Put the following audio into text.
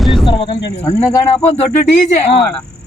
ತರ್ಬೇಕು ಅನ್ಕೊಂಡಿವಿ. ಸಣ್ಣ ಗಣಪ, ದೊಡ್ಡ ಡಿಜೆ.